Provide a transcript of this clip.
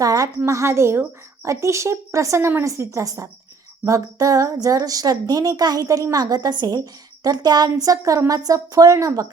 काळात महादेव अतिशय प्रसन्न मनस्थितीत असतात. भक्त जर श्रद्धेने काहीतरी मागत असेल तर त्यांचं कर्माचं फळ न बघता.